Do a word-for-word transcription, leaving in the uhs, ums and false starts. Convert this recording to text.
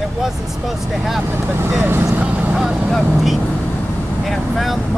It wasn't supposed to happen, but did, is Comic Con dug deep and found the